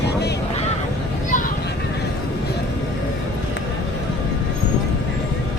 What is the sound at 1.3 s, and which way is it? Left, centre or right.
Vehicle, left.